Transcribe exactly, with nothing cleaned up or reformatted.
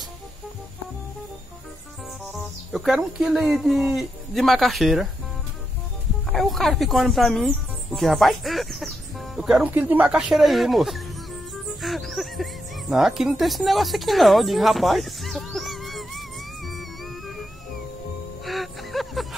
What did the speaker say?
Eu quero um quilo aí de, de macaxeira. Aí o cara ficou olhando pra mim. O que, rapaz? Eu quero um quilo de macaxeira aí, moço. Não, aqui não tem esse negócio aqui não. Eu digo, rapaz.